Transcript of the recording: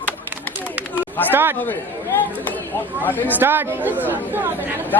Start, start.